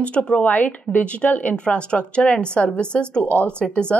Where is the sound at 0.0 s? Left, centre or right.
Centre.